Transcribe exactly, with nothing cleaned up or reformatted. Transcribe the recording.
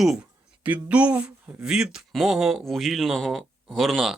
Піддув від мого вугільного горна.